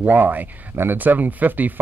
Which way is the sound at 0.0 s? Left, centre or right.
Right.